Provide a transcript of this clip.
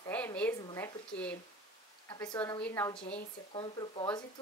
Fé mesmo, né? Porque a pessoa não ir na audiência com o propósito.